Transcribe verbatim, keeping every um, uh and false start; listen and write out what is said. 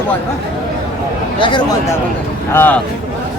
একের বয়স। হ্যাঁ।